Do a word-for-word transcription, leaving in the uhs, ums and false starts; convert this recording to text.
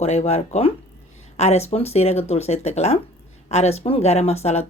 குறைவாக இருக்கும். அரை ஸ்பூன் சீரகத்தூள் சேர்த்துக்கலாம். அரை ஸ்பூன் கரம் மசாலா.